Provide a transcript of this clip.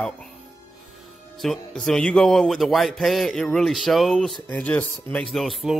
So when you go over with the white pad, it really shows and just makes those floors.